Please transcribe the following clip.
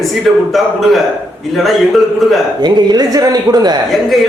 சீட்டை கொடுத்தா கொடுங்க, இல்லைன்னா எங்களுக்கு கொடுங்க. எங்க இளைஞரணி கொடுங்க. எங்க.